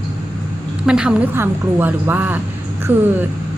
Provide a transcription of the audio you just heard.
มันทำด้วยความกลัวหรือว่าคือ